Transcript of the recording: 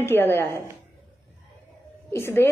किया गया है। इस देश।